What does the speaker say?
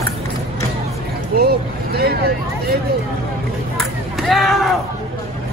Move, stable, stable. Yeah!